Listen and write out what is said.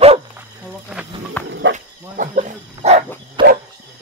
Hawakan.